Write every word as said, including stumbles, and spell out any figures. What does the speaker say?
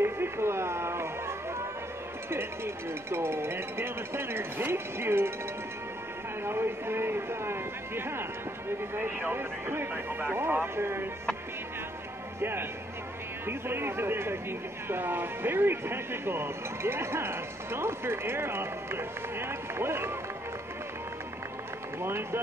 Nicolau, fifteen years old. And down the center, Jake Shute. Not wasting any time. Yeah. Making nice, nice quick ball turns. Yeah. These ladies have been technique and style. Very technical. Yeah. Stomps her air off of the snack flip. Lines up.